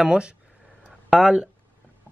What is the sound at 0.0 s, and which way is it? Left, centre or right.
Speech, right.